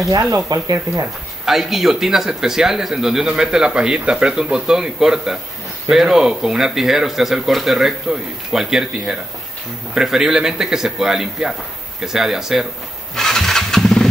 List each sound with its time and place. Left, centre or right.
0.1 s speech: right
1.4 s speech: centre
13.1 s vehicle: centre